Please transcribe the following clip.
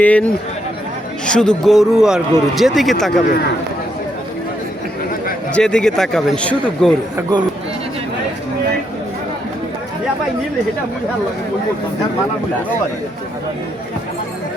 শুধু গরু আর গরু, যেদিকে তাকাবেন যেদিকে তাকাবেন শুধু গরু গরু।